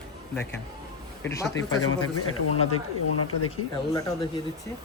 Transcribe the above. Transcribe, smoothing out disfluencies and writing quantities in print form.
দেখেন, এটার সাথে পায়জামা থাকবে। একটা ওড়না দেখি, ওড়নাটা দেখি। হ্যাঁ, ওড়নাটাও দেখিয়ে দিচ্ছি।